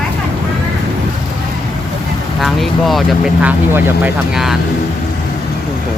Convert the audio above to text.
ทางนี้ก็จะเป็นทางที่ว่าจะไปทำงาน ทุ่งสง.